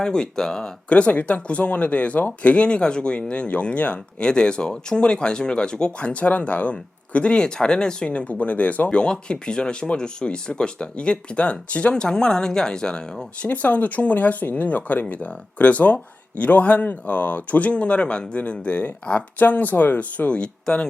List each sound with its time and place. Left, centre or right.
0.0 s speech: centre
0.9 s speech: left
9.0 s speech: centre
13.5 s speech: left